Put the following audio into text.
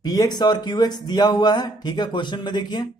Px और Qx दिया हुआ है, ठीक है, क्वेश्चन में देखिए।